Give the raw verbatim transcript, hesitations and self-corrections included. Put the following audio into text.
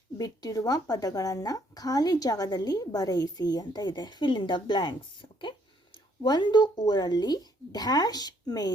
ಬಿಟ್ಟಿರುವ ಪದಗಳನ್ನು ಖಾಲಿ ಜಾಗದಲ್ಲಿ ಬರೆಯಿಸಿ ಅಂತ ಇದೆ. Fill in the blanks, okay. ಒಂದು ಊರಲ್ಲಿ ಡ್ಯಾಶ್ ಮೇಲೆ.